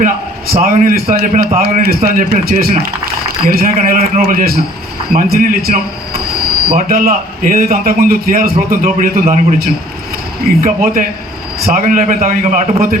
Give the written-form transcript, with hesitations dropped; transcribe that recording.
సాగునీళ్ళు ఇస్తా అని చెప్పిన, తాగునీళ్ళు ఇస్తా అని చెప్పిన, చేసిన. గెలిచినాక నెల 2 రోజులు చేసిన. మంచినీళ్ళు ఇచ్చినాం. వడ్డల్లా ఏదైతే అంతకుముందు టీఆర్ఎస్ ప్రభుత్వం దోపిడీ చేస్తుందో దాన్ని కూడా ఇచ్చినాం. ఇంకా పోతే సాగునీళ్ళు అయిపోయి తాగు, ఇంకా అటు పోతే.